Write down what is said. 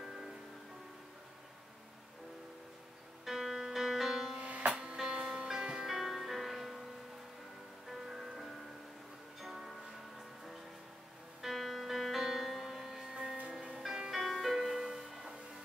(no speech)